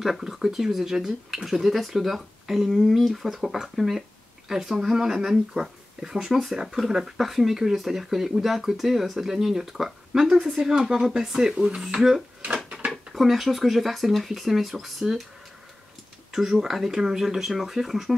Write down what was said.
La poudre Coty, je vous ai déjà dit, je déteste l'odeur. Elle est mille fois trop parfumée. Elle sent vraiment la mamie quoi. Et franchement, c'est la poudre la plus parfumée que j'ai. C'est-à-dire que les Huda à côté, c'est de la gnognotte quoi. Maintenant que ça c'est fait, on va pouvoir repasser aux yeux. Première chose que je vais faire, c'est venir fixer mes sourcils. Toujours avec le même gel de chez Morphe. Franchement,